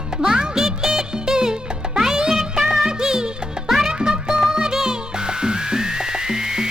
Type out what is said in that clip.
வாங்கிக்கிட்டு பைலட்டாகி பறக்க போறேன்.